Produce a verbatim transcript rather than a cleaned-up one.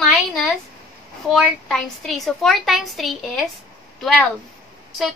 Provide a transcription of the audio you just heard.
Minus four times three. So, four times three is twelve. So,